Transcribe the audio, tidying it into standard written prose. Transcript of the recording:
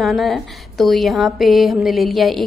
बनाना है। तो यहाँ पे हमने ले लिया।